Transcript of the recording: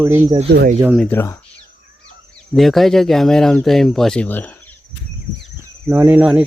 ઉડીને જતું હોય. જો મિત્રો, દેખાય છે કેમેરામાં તો ઇમ્પોસિબલ. નાની નાની.